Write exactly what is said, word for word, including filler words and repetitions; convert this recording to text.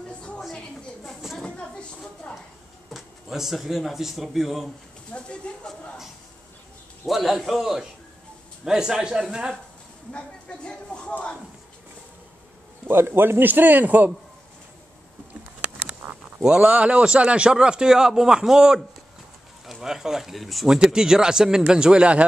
سخونة عندي بس أنا ما فيش مطرح. وهسه خليه ما فيش تربيهم. ما بدهن مطرح. ولا هالحوش ما يسعش أرنب؟ ما بدهن مخون. ولا بنشتريهن خب. والله أهلا وسهلا، شرفت يا أبو محمود. الله يحفظك. وانت بتيجي راسا من فنزويلا.